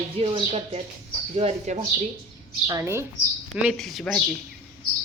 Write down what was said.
जेवण करतात ज्वारीच्या भाकरी आणि मेथीची भाजी.